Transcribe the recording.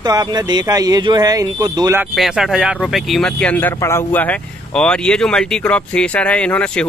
तो आपने देखा ये जो है इनको 2,65,000 रुपए कीमत के अंदर पड़ा हुआ है। और ये जो multi crop thresher है इन्होंने।